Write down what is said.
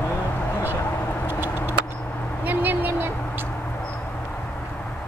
Nyam, nyam, nyam, nyam.